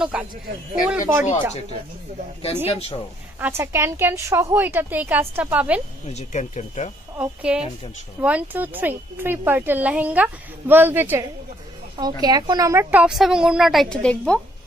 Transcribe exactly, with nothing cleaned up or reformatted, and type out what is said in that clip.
কাজ, ফুল বডিটা। Can can সহ। আচ্ছা, can can সহ এটাতে এই কাজটা পাবেন। এই যে ক্যান ক্যানটা। ওকে, can can সহ। One two three, three পার্টের লেহেঙ্গা ভেলভেটের। ওকে, এখন আমরা টপস এবং ওড়নাটা একটু দেখব।